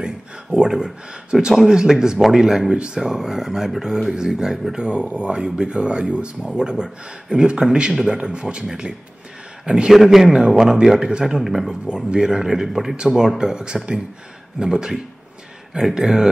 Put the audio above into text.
Or whatever. So it's always like this body language. So, am I better? Is you guy better? Or are you bigger? Are you small? Whatever. We have conditioned to that, unfortunately. And here again, one of the articles, I don't remember where I read it, but it's about accepting number 3. Right?